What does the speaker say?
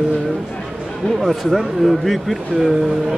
Bu açıdan büyük bir